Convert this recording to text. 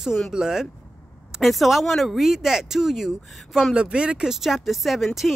Blood. And so I want to read that to you from Leviticus chapter 17.